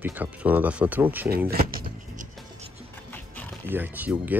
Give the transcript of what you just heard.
Picape zona da Fanta não tinha ainda. E aqui o